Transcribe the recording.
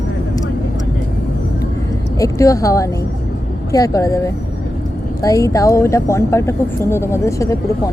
একটুও হাওয়া নেই, কি আর করা যাবে। তাই তাও ওইটা পন্ড পার্কটা খুব সুন্দর, তোমাদের সাথে পুরো পন্ড।